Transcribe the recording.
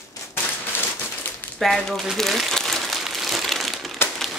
Bag over here.